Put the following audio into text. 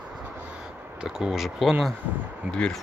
Такого же плана дверь.